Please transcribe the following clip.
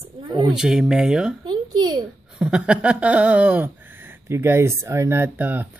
Nice. OJ Mayo. Thank you. Wow. If you guys are not